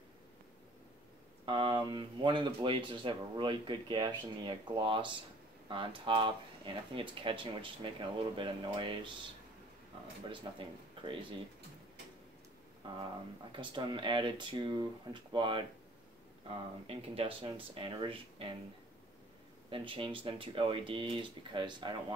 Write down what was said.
One of the blades does have a really good gash in the gloss on top, and I think it's catching, which is making a little bit of noise, but it's nothing crazy. I custom added 200 watt incandescents and then changed them to LEDs because I don't want